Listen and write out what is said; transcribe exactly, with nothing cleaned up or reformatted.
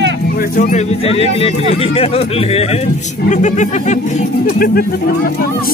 છોકરી બિચારી એકલી એકલી.